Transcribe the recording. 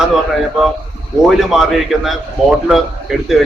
എന്ന് പറഞ്ഞു കഴിഞ്ഞപ്പോൾ ഓയിൽ മാറിയിരിക്കുന്ന ബോട്ടിൽ എടുത്തു.